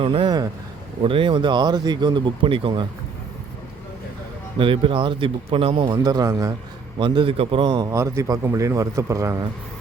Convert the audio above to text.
உடனே வந்து ஆரத்திக்கு வந்து புக் பண்ணிக்கோங்க. நிறைய பேர் ஆரத்தி புக் பண்ணாமல் வந்துடுறாங்க. வந்ததுக்கப்புறம் ஆரத்தி பார்க்க முடியலன்னு வருத்தப்படுறாங்க.